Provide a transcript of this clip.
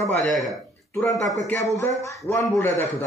आ जाएगा तुरंत। आपका क्या बोलता है, 1 बोल रहा है। देखो।